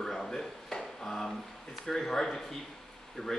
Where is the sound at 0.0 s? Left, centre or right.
Centre.